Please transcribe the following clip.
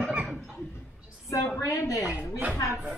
So Brandon, we have